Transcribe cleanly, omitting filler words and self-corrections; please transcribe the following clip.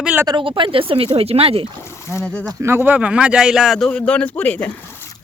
बिल्ला तर उगं पंचायत समिती व्हायची माझी. नाही नाही, ते जा. नको बाबा, माझ्या आईला दोनच पुरे त्या.